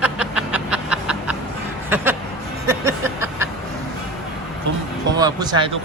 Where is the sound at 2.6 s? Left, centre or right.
Centre.